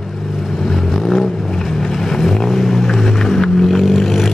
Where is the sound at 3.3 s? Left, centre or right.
Centre.